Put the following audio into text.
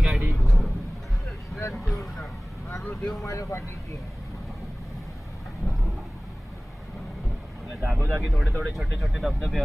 गाडी. माझा देव माझ्या पाठीशी आहे. जागोजागी थोडे थोडे छोटे छोटे धबधबे.